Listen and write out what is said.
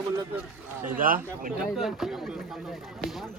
म्हणलं तर.